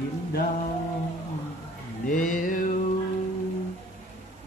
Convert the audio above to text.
Down. No.